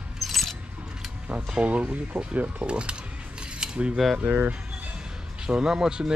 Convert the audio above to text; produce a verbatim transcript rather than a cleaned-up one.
Not Polo, was it Polo? Yeah, Polo. Leave that there. So not much in there.